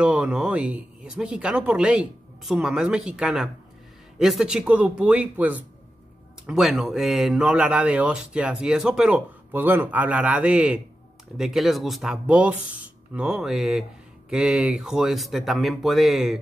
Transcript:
¿No? Y es mexicano por ley, su mamá es mexicana. Este chico Dupuy, pues, bueno, no hablará de hostias y eso, pero, pues bueno, hablará de qué les gusta a vos, ¿no? Que también puede.